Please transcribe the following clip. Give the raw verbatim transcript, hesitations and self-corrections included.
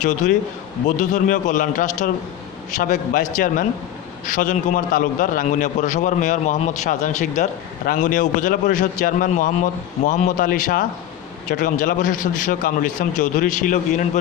চৌধুরী, বৌদ্ধ ধর্মীয় কল্যাণ ট্রাস্টর সাবেক ভাইস চেয়ারম্যান স্বজন কুমার তালুকদার, রাঙ্গুনিয়া পৌরসভার মেয়র মোহাম্মদ শাহজাহান শিকদার, রাঙ্গুনিয়া উপজেলা পরিষদ চেয়ারম্যান মোহাম্মদ মোহাম্মদ আলী শাহ, চট্টগ্রাম জেলা পরিষদ সদস্য কামরুল ইসলাম চৌধুরী, শিলক ইউনিয়ন।